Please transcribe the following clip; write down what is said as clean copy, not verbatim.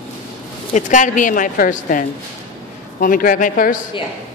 It's got to be in my purse then. Want me to grab my purse? Yeah.